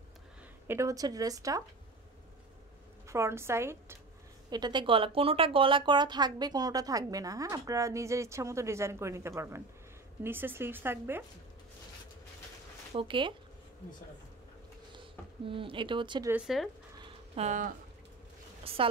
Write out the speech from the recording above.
এটা হচ্ছে ড্রেসটা ফ্রন্ট সাইড। এটাতে গলা, কোনোটা গলা করা থাকবে, কোনোটা থাকবে না। হ্যাঁ, আপনারা নিজের ইচ্ছা মতো ডিজাইন করে নিতে পারবেন। নিচে স্লিভস থাকবে। ওকে, এটা হচ্ছে ড্রেসের।